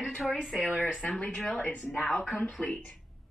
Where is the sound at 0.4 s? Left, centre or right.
Centre.